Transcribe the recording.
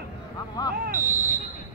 Vamos, vamos.